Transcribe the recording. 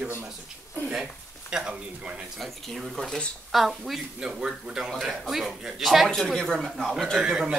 Give her a message, okay? Yeah, you can go ahead and Can you record this? We No, we're done with that. Okay. So, yeah, just I want you to give her, no, I want you to give her a